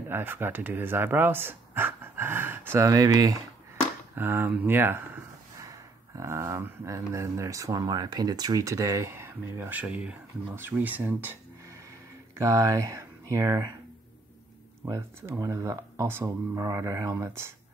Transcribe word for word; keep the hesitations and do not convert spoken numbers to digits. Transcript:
I forgot to do his eyebrows. So maybe, um, yeah. Um, and then there's four more. I painted three today. Maybe I'll show you the most recent guy here with one of the also Marauder helmets.